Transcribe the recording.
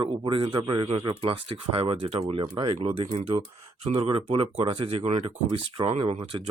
উপরে কিন্তু আপনার এরকম একটা প্লাস্টিক ফাইবার যেটা বলি আমরা, এগুলো দিয়ে কিন্তু সুন্দর করে প্রলেপ করা আছে, যে কোনো এটা খুবই স্ট্রং এবং হচ্ছে।